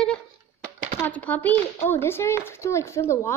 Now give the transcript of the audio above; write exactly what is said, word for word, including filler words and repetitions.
Got the puppy. Oh, this area is to like fill the water.